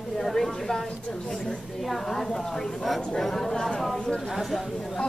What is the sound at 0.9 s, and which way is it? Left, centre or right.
Speech, left.